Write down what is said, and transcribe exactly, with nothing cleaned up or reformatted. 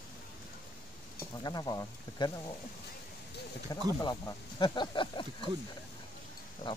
Makan apa? Degan apa? Degan apa kelapa? Degun.